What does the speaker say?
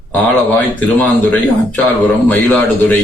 Alavai, Thirumanthurai, Acharpuram, Mayiladuthurai.